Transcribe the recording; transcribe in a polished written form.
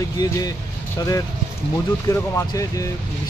গিয়ে যে তাদের মজুদ কীরকম আছে, যে।